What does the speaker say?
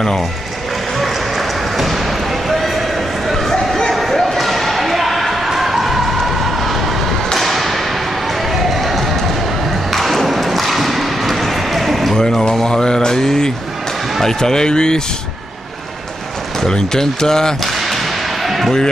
Bueno, vamos a ver ahí. Ahí está Davis, que lo intenta. Muy bien.